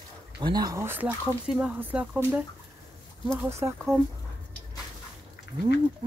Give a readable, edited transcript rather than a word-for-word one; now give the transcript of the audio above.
When a hustler come, see my hustler come there. My hustler come.